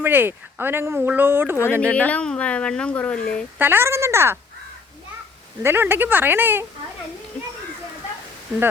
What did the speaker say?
അവനങ്ങ് മുകളിലോട്ട് പോകുന്നുണ്ട് കേട്ടോ. നീളം വണ്ണം കുറവല്ലേ? തല കറങ്ങുന്നുണ്ടോ? എന്തേലും ഉണ്ടെങ്കിൽ പറയണേ. ഉണ്ടോ?